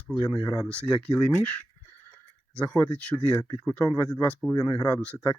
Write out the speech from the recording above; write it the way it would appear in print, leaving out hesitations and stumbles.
Градуси. Як і леміш заходить сюди під кутом 22,5 градуси, так.